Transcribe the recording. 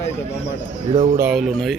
ఈడ కూడా ఆవులు ఉన్నాయి.